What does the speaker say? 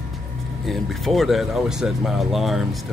And before that, I would set my alarms to